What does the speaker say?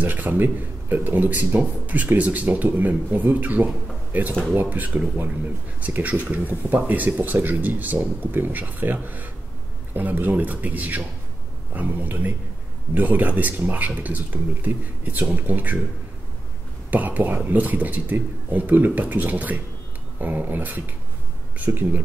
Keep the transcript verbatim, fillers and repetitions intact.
Cramés en Occident, plus que les Occidentaux eux-mêmes. On veut toujours être roi plus que le roi lui-même. C'est quelque chose que je ne comprends pas, et c'est pour ça que je dis, sans vous couper mon cher frère, on a besoin d'être exigeant à un moment donné, de regarder ce qui marche avec les autres communautés et de se rendre compte que par rapport à notre identité, on peut ne pas tous rentrer en, en Afrique. Ceux qui ne veulent